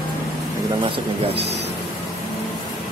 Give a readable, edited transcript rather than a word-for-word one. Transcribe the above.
Kita masuk nih guys.